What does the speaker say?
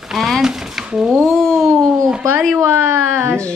And, oh, body wash.